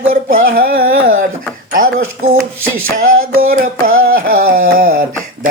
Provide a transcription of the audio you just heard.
পাহাড়, আরশ কুরসি সাগর পাহাড়।